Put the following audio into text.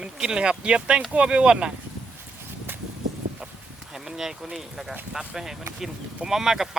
มันกินเลยครับเหยียบแตงกวาไปอ้วนนะครับให้มันใหญ่กว่านี้แล้วก็ตัดไปให้มันกิน ผมเอามากระเป๋า